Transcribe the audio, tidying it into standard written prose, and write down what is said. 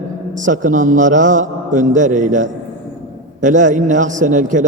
sakınanlara önder eyle. Ela inne ahsenel kelam.